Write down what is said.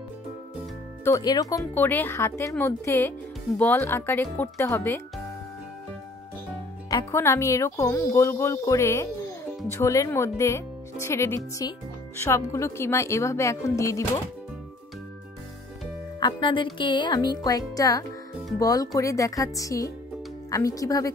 তো এরকম করে হাতের মধ্যে বল আকারে করতে হবে। এখন আমি এরকম গোল গোল করে ঝোলের মধ্যে ছেড়ে দিচ্ছি। সবগুলো কিমা এভাবে এখন দিয়ে দিব। আপনাদেরকে আমি কয়েকটা বল করে দেখাচ্ছি আমি কিভাবে।